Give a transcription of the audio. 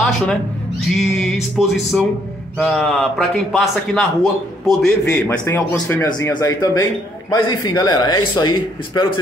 Né, de exposição para quem passa aqui na rua poder ver. Mas tem algumas fêmeazinhas aí também. Mas enfim, galera, é isso aí. Espero que vocês